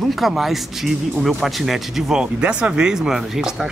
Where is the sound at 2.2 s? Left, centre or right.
Centre.